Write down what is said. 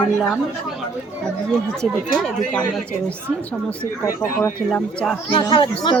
ঘুরলাম। আর বিয়ে হচ্ছে দেখে এদিকে আমরা চলে এসেছি। সমস্ত পকোড়া খেলাম, চা খেলাম, ফুচকা।